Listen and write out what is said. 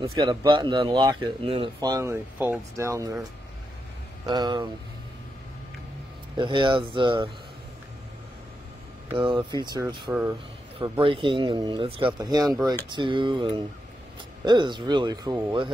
It's got a button to unlock it, and then it finally folds down there. It has the features for braking, and it's got the handbrake too, and it is really cool. It